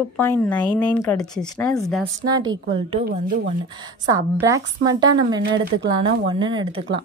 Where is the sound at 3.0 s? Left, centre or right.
Right.